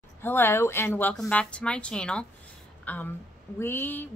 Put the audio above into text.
Hello and welcome back to my channel. We